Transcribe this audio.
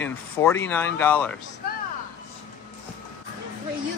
And $49.